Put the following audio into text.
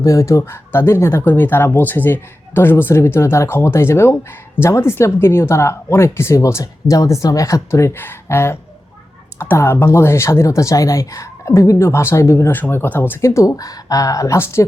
হয়তো তাদের নেতাকর্মী তারা বলছে যে 10 বছরের ভিতরে তারা ক্ষমতায় যাবে এবং জামাত ইসলামকে নিয়েও তারা অনেক কিছুই বলছে। জামাত ইসলাম ৭১-এর তারা বাংলাদেশের স্বাধীনতা চায় নাই, বিভিন্ন ভাষায় বিভিন্ন সময় কথা বলছে, কিন্তু লাস্টে।